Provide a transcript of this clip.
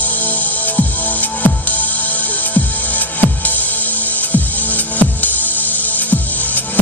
(no speech)